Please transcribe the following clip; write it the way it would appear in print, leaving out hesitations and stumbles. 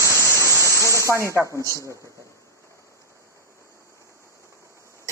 थोडं पाणी टाकून शिजवते त्याला.